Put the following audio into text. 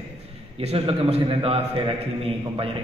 Y eso es lo que hemos intentado hacer aquí mi compañero.